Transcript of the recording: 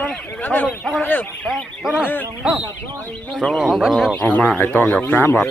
สองดอก เอามา ไอ้ทองยก 3 ว่า